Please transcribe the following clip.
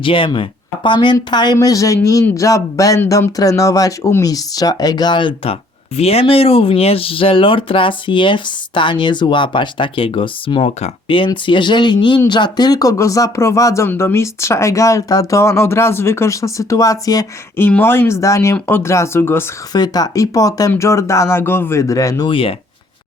Idziemy. A pamiętajmy, że ninja będą trenować u mistrza Egalta. Wiemy również, że Lord Ras jest w stanie złapać takiego smoka. Więc jeżeli ninja tylko go zaprowadzą do mistrza Egalta, to on od razu wykorzysta sytuację i moim zdaniem od razu go schwyta i potem Jordana go wydrenuje.